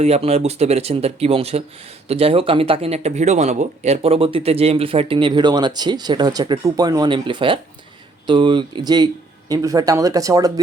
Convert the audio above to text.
আপনারা বুঝতে পেরেছেন তার কী বংশ। তো যাই হোক, আমি তাকে নিয়ে একটা ভিডিও বানাবো। এর পরবর্তীতে যে এমপ্লিফায়ারটি নিয়ে ভিডিও বানাচ্ছি সেটা হচ্ছে একটা 2.1 এমপ্লিফায়ার। তো যেই এমপ্লিফায়ারটা আমাদের কাছে অর্ডার।